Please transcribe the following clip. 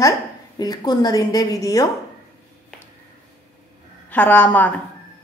വിൽക്കുന്നതിന്റെ വിധിയും ഹറാമാണ്.